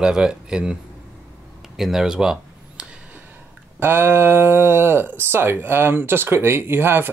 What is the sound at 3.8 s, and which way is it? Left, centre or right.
Speech, right.